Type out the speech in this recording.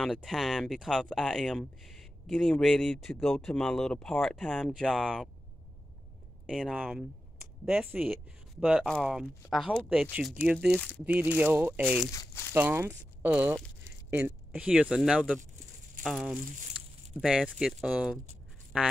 Of time because I am getting ready to go to my little part-time job, and that's it. But I hope that you give this video a thumbs up. And here's another basket of.